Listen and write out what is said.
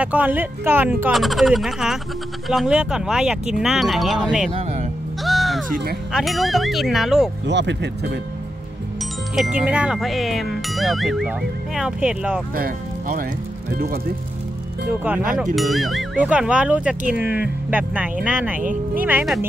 แต่ก่อนอื่นนะคะ ลองเลือกก่อนว่าอยากกินหน้าไหนออมเล็ต หน้าไหนแฮมชีสไหม เอาที่ลูกต้องกินนะลูก หรือว่าเอาเผ็ดเผ็ดใช่ไหม เผ็ดกินไม่ได้หรอกพ่อเอม ไม่เอาเผ็ดเหรอ ไม่เอาเผ็ดหรอก แต่เอาไหนไหนดูก่อนสิ ดูก่อนว่า น่ากินเลยอ่ะ ดูก่อนว่าลูกจะกินแบบไหนหน้าไหน นี่ไหมแบบนี้